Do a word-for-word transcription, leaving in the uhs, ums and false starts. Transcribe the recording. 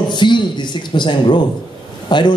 Feel the six percent growth. I don't.